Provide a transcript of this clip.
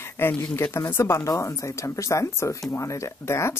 And you can get them as a bundle and save 10%. So if you wanted that,